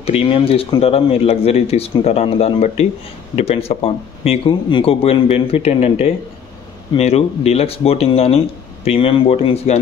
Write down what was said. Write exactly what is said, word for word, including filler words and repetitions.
Premium తీసుకుంటారా, మీరు luxury తీసుకుంటారా అన్న దాన్ని బట్టి డిపెండ్స్ అపాన్. మీకు ఇంకో బెనిఫిట్ ఏంటంటే మీరు డీలక్స్ బోటింగ్ కానీ ప్రీమియం బోటింగ్స్ కానీ.